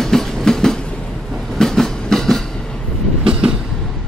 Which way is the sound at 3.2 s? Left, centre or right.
Centre.